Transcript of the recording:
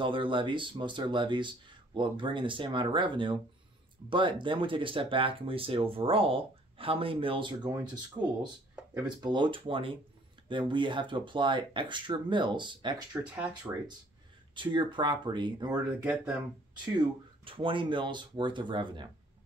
All their levies, most of their levies will bring in the same amount of revenue. But then we take a step back and we say overall, how many mills are going to schools? If it's below 20, then we have to apply extra mills, extra tax rates to your property in order to get them to 20 mills worth of revenue.